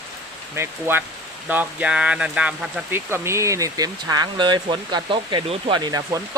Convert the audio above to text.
ไม้กวาดดอกหญ้านั่น ด้ามพลาสติกก็มี นี่เต็มฉางเลย ฝนก็ตก แกดูทั่วนี่นะ ฝนต